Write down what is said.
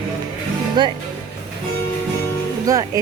Bu da.